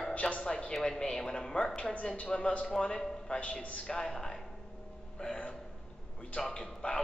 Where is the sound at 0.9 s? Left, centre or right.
Centre; by 3.8 s left.